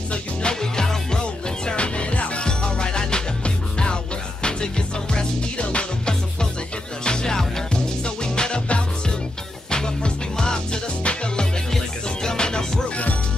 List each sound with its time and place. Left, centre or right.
0.1 s music: left
1.2 s music: left